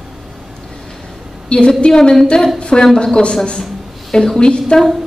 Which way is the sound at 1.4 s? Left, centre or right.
Left.